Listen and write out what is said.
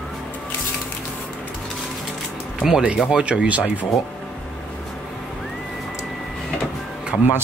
咁我哋而家開最細火，冚翻。